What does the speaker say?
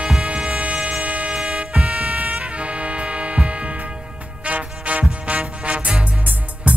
(no speech)